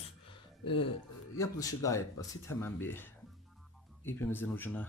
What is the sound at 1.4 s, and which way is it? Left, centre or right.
Speech, centre.